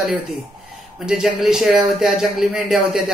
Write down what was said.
झाली होती. म्हणजे जंगली शेळ्या होत्या, जंगली मेंढ्या होत्या.